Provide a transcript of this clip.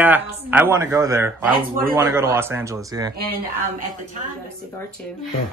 Yeah, I want to go there. We want to go to Los Angeles, yeah. And at the time, a cigar too.